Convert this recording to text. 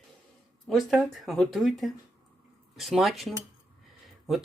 Ось так, готуйте. Смачно.